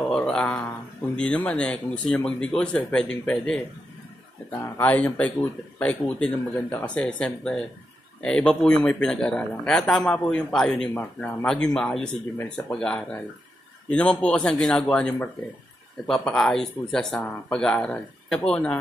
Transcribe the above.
Or kung di naman eh, kung gusto niya magnegosyo, eh, pwedeng pwede. At kaya niyang paikutin ng maganda kasi siyempre, eh, iba po yung may pinag-aralan. Kaya tama po yung payo ni Mark na maging maayos si Jumel sa pag-aaral. Yun naman po kasi ang ginagawa ni Mark eh. Nagpapakaayos po siya sa pag-aaral. Kaya po na.